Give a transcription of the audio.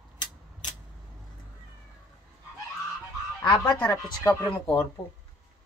A battara appiccica u primu corpu.